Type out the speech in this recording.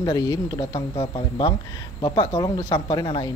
Dari YIM untuk datang ke Palembang. Bapak tolong disamperin anak ini.